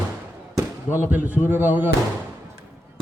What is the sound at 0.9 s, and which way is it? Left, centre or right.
Speech, left.